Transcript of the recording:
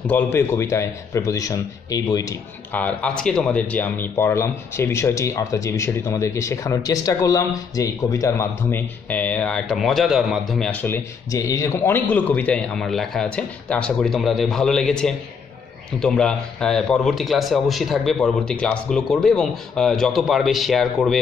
গল্পে কবিতায় প্রেপোজিশন এই বইটি। আর আজকে তোমাদের যে আমি পড়ালাম সেই বিষয়টি, অর্থাৎ যে বিষয়টি তোমাদেরকে শেখানোর চেষ্টা করলাম যে এই কবিতার মাধ্যমে একটা মজা দেওয়ার মাধ্যমে আসলে যে এইরকম অনেকগুলো কবিতাই আমার লেখা আছে, তা আশা করি তোমাদের ভালো লেগেছে। তোমরা পরবর্তী ক্লাসে অবশ্যই থাকবে, পরবর্তী ক্লাসগুলো করবে এবং যত পারবে শেয়ার করবে।